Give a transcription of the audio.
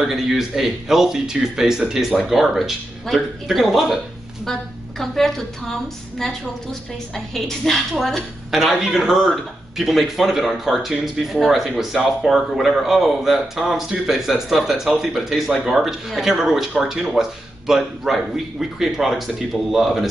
Going to use a healthy toothpaste that tastes like garbage. They're going to love it. But compared to Tom's natural toothpaste, I hate that one. And I've even heard people make fun of it on cartoons before. I think it was South Park or whatever. Oh, that Tom's toothpaste, that stuff that's healthy, but it tastes like garbage. I can't remember which cartoon it was. But right, we create products that people love, and